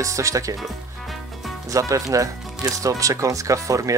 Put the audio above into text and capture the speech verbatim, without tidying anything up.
Jest coś takiego. Zapewne jest to przekąska w formie